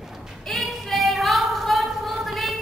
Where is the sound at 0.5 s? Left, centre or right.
Centre.